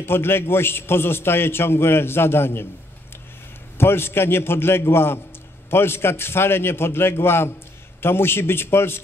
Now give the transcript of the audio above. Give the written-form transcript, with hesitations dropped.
Niepodległość pozostaje ciągle zadaniem. Polska niepodległa, Polska trwale niepodległa, to musi być Polska.